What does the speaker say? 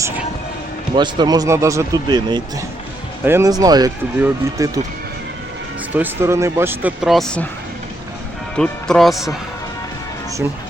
Бачите, можна навіть туди не йти. А я не знаю, як туди обійти тут. З тої сторони, бачите, траса. Тут траса. В общем,